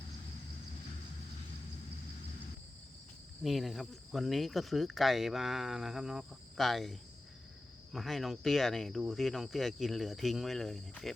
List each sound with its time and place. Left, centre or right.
3.4 s speech: centre